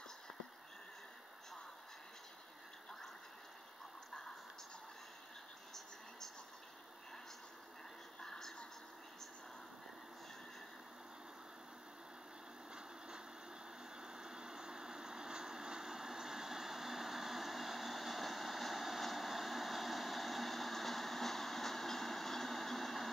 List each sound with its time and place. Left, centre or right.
8.2 s music: centre
14.0 s vehicle: right; by 23.0 s centre